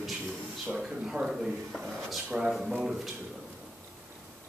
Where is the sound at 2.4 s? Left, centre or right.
Centre.